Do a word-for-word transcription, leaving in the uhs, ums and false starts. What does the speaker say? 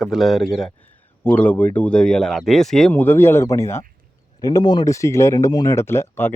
பக்கத்தில் இருக்கிற ஊரில் போய்ட்டு உதவியாளர், அதே சேம் உதவியாளர் பணி தான். ரெண்டு மூணு டிஸ்ட்ரிக்கில் ரெண்டு மூணு இடத்துல பார்க்க.